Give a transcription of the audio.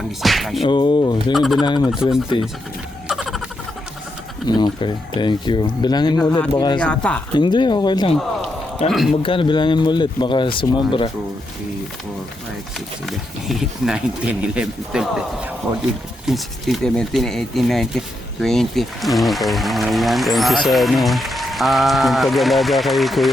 Oo, sige, bilangin mo, 20. Okay, thank you. Bilangin mo ulit, baka. Yata. Hindi, okay lang. Ah, magkano bilangin mo ulit? Baka sumobra. 1, 2, 3, 4, 5, 6, 7, 8, 9, 10, 11, 12, 13, 14, 15, 16, 17, 18, 19, 20. Okay. Ayan. Thank you sa ano, yung pag-alaga kay Kuya.